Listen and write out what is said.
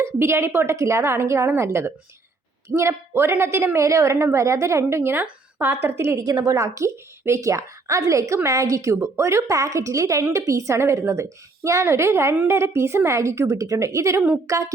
ബിരിയാണി പോട്ടൊക്കെ ഇല്ല, അതാണെങ്കിലാണ് നല്ലത്. ഇങ്ങനെ ഒരെണ്ണത്തിന് മേലെ ഒരെണ്ണം വരാതെ രണ്ടും ഇങ്ങനെ പാത്രത്തിലിരിക്കുന്ന പോലെ ആക്കി വെക്കുക. അതിലേക്ക് മാഗി ക്യൂബ് ഒരു പാക്കറ്റിൽ 2 പീസാണ് വരുന്നത്. ഞാനൊരു 2.5 piece Maggi cube ഇട്ടിട്ടുണ്ട്. ഇതൊരു 3/4.